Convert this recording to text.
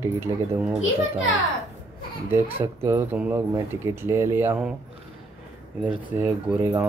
Ticket लेके दूँगा बताता हूँ। देख सकते हो तुम लोग, मैं टिकट ले लिया हूँ। इधर से है गोरेगांव।